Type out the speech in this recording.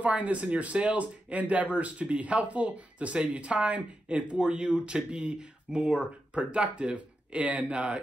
Find this in your sales endeavors to be helpful, to save you time, and for you to be more productive and